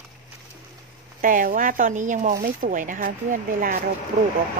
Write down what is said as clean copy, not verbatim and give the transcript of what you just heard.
แต่ว่าตอนนี้ยังมองไม่สวยนะคะ เพื่อนเวลาเราปลูกออก